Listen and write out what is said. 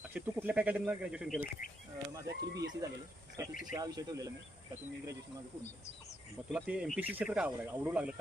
अक्षय, तू कुठल्या फॅकल्टीनं ग्रॅज्युएशन केलं? माझं ॲक्च्युली BSc झालेलं. स्टॅटिस्टिक्स हा विषय ठेवलेला मी, त्यातून मी ग्रॅज्युएशन माझं पूर्ण केलं. मग तुला ते MPSC क्षेत्र का आवडू लागलं?